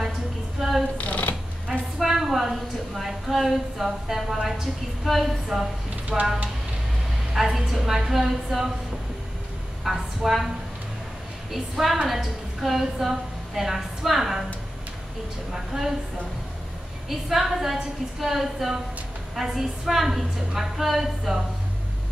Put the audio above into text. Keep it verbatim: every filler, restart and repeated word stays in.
I took his clothes off. I swam while he took my clothes off. Then while I took his clothes off, he swam. As he took my clothes off, I swam. He swam and I took his clothes off. Then I swam and he took my clothes off. He swam as I took his clothes off. As he swam, he took my clothes off.